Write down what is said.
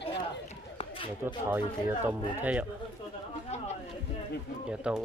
Lawv tuaj thov yus ces yuav tau mus thiab yom. Yuav tau.